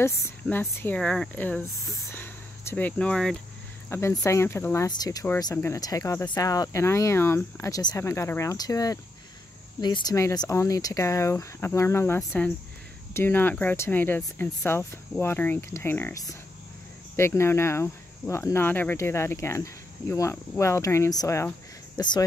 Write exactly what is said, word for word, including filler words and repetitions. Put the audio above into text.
This mess here is to be ignored. I've been saying for the last two tours I'm gonna take all this out, and I am. I just haven't got around to it. These tomatoes all need to go. I've learned my lesson. Do not grow tomatoes in self-watering containers. Big no-no. Will not ever do that again. You want well-draining soil. The soil